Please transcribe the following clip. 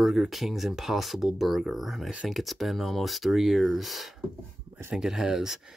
Burger King's Impossible Burger, and I think it's been almost 3 years. I think it has.